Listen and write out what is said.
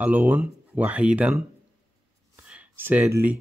Alone وحيدا. Sadly.